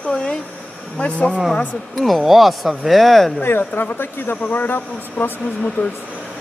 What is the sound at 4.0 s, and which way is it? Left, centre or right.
Speech, left.